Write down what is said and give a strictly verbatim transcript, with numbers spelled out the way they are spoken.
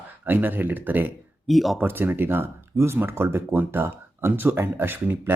ಐನರ್ ಹೇಳಿರ್ತಾರೆ. ಈ ಆಪರ್ಚುನಿಟಿನ ಯೂಸ್ ಮಾಡ್ಕೊಳ್ಬೇಕು ಅಂತ ಅನ್ಸು ಆ್ಯಂಡ್ ಅಶ್ವಿನಿ ಪ್ಲ್ಯಾನ್.